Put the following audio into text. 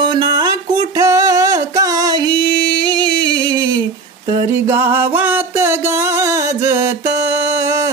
ना कुठ काही, तरी गावात गाजत.